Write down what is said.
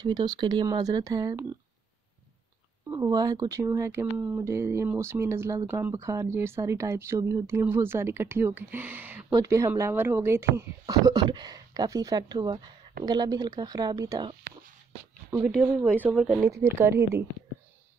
हुई तो उसके लिए माजरत है। हुआ है कुछ यूँ है कि मुझे ये मौसमी नज़ला, ज़ुकाम, बुखार, ये सारी टाइप्स जो भी होती हैं वो सारी इकट्ठी होकर मुझ पर हमलावर हो गई थी और काफ़ी इफ़ेक्ट हुआ। गला भी हल्का ख़राब ही था। वीडियो भी वॉइस ओवर करनी थी, फिर कर ही दी।